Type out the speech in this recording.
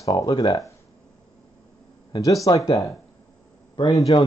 Asphalt. Look at that. And just like that, Brandon Jones.